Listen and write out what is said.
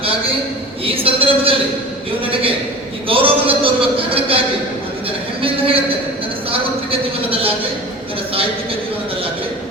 ಹಾಗಾಗಿ ಈ ಸಂದರ್ಭದಲ್ಲಿ ನೀವು ನನಗೆ ಈ ಗೌರವವನ್ನು ತೋರುವ ಕಾರಣಕ್ಕಾಗಿ ನಾನು ಇದನ್ನು ಹೆಮ್ಮೆಯಿಂದ ಹೇಳ್ತೇನೆ. ನನ್ನ ಸಾರ್ವತ್ರಿಕ ಜೀವನದಲ್ಲಾಗಲಿ, ನನ್ನ ಸಾಹಿತ್ಯಿಕ ಜೀವನದಲ್ಲಾಗಲಿ.